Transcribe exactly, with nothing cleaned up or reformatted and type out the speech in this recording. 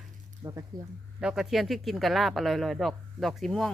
ดอกกระเทียม ดอกกระเทียมที่กินกับลาบอร่อยๆดอกดอกสีม่วง